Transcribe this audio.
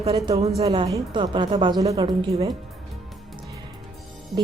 प्रकारे तळून झाला आहे, तो आपण आता बाजूला काढून घेऊया.